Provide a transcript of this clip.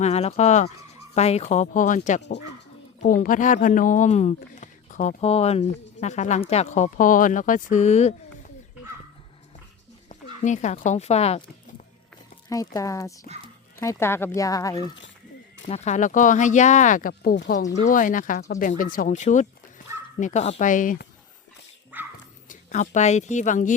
มาแล้วก็ไปขอพรจาก องค์พระธาตุพนม ขอพรนะคะ หลังจากขอพรแล้วก็ซื้อ นี่ค่ะ ของฝาก ให้ตากับยาย นะคะ แล้วก็ให้ย่ากับปู่ผ่องด้วยนะคะ ก็แบ่งเป็นสองชุด นี่ก็เอาไปที่วังเยี่ยม